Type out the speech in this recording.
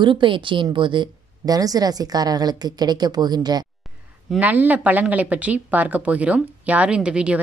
குரு பெயர்ச்சியின் போது தனுசு ராசிக்காரர்களுக்கு கிடைக்கப் போகின்ற நல்ல பலன்களை பற்றி பார்க்க போகிறோம். யாரும் இந்த வீடியோவை